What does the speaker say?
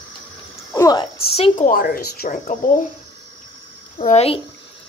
What? Sink water is drinkable, right?